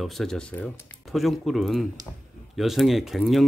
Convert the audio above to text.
없어졌어요. 토종꿀은 여성의 갱년.